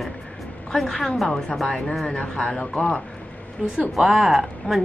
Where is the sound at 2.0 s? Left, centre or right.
Left.